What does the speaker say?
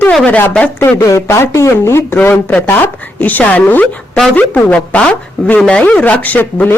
ಅವರ birthday ಪಾರ್ಟಿಯಲ್ಲಿ drone Pratap, Ishani, Pavi Poovappa, Vinay, Rakshak.